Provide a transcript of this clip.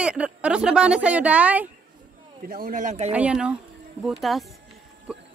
Ros Rabana sa'yo, Day. Pinauna lang kayo. Ayan oh, butas.